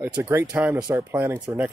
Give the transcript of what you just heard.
It's a great time to start planning for next